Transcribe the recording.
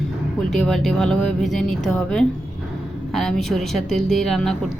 উল্টে পাল্টে ভালোভাবে ভেজে নিতে হবে। আর আমি সরিষার তেল দিয়ে রান্না করতে।